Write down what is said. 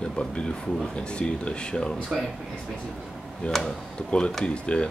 Yeah, but beautiful, you can see the shell. It's quite expensive. Yeah, the quality is there.